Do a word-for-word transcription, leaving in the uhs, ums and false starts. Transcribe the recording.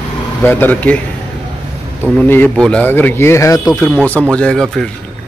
Weather के, तो उन्होंने ये बोला अगर ये है तो फिर मौसम हो जाएगा फिर।